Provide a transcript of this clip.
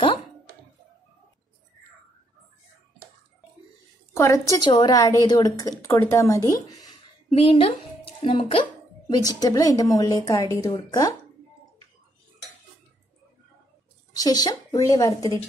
കുറച്ച് ചോറ് ആഡ് ചെയ്ത് കൊടുത്താൽ മതി. വീണ്ടും നമുക്ക് വെജിറ്റബിൾ ഇതിന്റെ മുകളിലേക്ക് ആഡ് ചെയ്ത് കൊടുക്കുക. ശേഷം ഉള്ളി വറുത്തതിട്ട്.